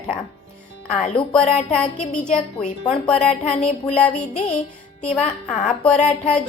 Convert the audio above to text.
આલુ પરાઠા કે બીજા કોઈ પણ પરાઠાને ભૂલાવી દે તેવા આ પરાઠા.